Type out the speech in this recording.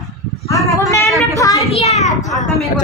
वो मैम ने फाड़ दिया था।